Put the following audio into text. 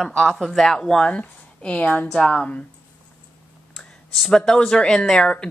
Off of that one. And but those are in there.